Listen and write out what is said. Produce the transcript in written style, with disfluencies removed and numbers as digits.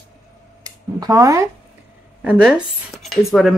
Okay, and this is what I'm